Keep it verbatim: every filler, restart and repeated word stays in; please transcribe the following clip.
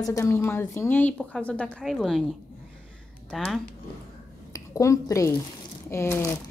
Da minha irmãzinha e por causa da Kailane, tá? Comprei, é...